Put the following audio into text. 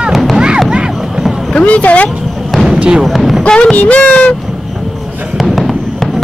咁呢隻咧？唔知喎。過年啦！